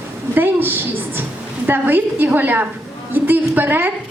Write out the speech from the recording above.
День 6. Давид і Голіаф. Йти вперед.